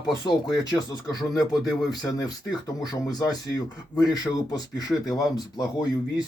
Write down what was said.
По совку, я чесно скажу, не подивився, не встиг, тому що ми з Асією вирішили поспішити вам з благою вістю.